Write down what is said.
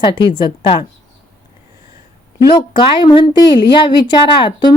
जगता. लोक काय म्हणतील या विचारात तुम्ही.